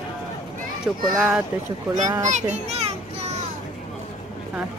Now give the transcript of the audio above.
Chocolate, chocolate. Ah.